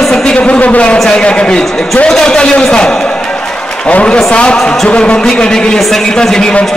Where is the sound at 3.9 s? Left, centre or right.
Left.